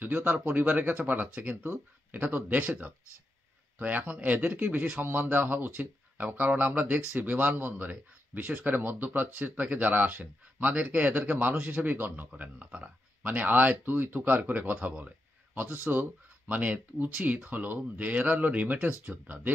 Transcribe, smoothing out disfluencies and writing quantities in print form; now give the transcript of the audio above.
যদিও তার পরিবারের কাছে পাঠাচ্ছে, কিন্তু এটা তো দেশে যাচ্ছে। তো এখন এদেরকেই বেশি সম্মান দেওয়া হওয়া উচিত। এবং কারণ আমরা দেখছি বিমানবন্দরে বিশেষ করে মধ্যপ্রাচ্যের থেকে যারা আসেন, এদেরকে মানুষ হিসেবেই গণ্য করেন না তারা, মানে আয় তুই তুকার করে কথা বলে। অথচ মানে উচিত হলো যে এরা হলো রেমিটেন্স যোদ্ধা।